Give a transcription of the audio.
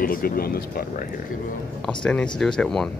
Little goodwill on this putt right here. All Stan needs to do is hit one.